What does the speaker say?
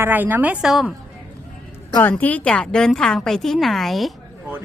อะไรนะแม่ส้ม ก่อนที่จะเดินทางไปที่ไหน